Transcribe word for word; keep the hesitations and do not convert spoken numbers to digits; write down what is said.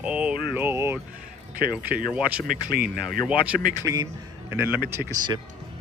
Oh, Lord. Okay, okay, you're watching me clean now. You're watching me clean. And then let me take a sip.